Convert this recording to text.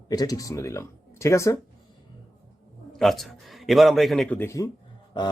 এটা ঠিক চিহ্ন দিলাম, ঠিক আছে। আচ্ছা, এবার আমরা এখানে একটু দেখি।